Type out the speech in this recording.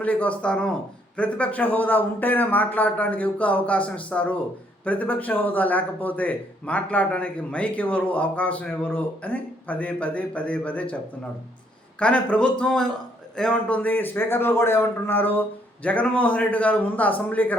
అసెంబ్లీకి వస్తాను, ప్రతిపక్ష హోదా ఉంటేనే మాట్లాడటానికి ఎక్కువ అవకాశం ఇస్తారు, ప్రతిపక్ష హోదా లేకపోతే మాట్లాడటానికి మైక్ ఇవ్వరు, అవకాశం ఇవ్వరు అని పదే పదే పదే పదే చెప్తున్నాడు. కానీ ప్రభుత్వం ఏమంటుంది, స్పీకర్లు కూడా ఏమంటున్నారు, జగన్మోహన్ రెడ్డి గారు ముందు అసెంబ్లీకి